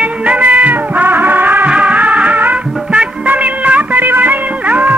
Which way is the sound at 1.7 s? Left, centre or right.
Right.